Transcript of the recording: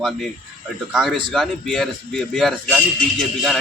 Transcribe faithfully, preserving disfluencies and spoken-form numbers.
ఇటు కాంగ్రెస్ కానీ, BRS BRS కానీ, బీజేపీ కానీ.